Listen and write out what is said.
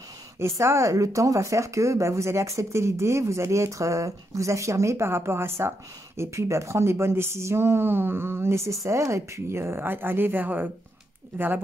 Et ça, le temps va faire que vous allez accepter l'idée, vous allez être, vous affirmer par rapport à ça. Et puis, prendre les bonnes décisions nécessaires et puis aller vers la